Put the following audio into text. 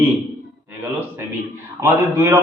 হয়ে গেল সেমি। আমাদের দুইয়ের।